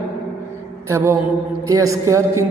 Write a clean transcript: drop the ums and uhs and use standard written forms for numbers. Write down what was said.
এবং এ স্কোয়ার কিন্তু।